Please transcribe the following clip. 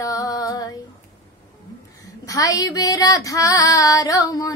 ভাইবে Radharaman.